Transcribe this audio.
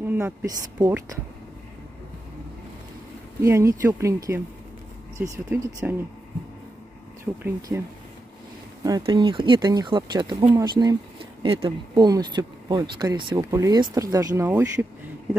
Надпись «Спорт». И они тепленькие. Здесь вот видите, они тепленькие. Это не хлопчатобумажные. Это полностью, скорее всего, полиэстер, даже на ощупь. И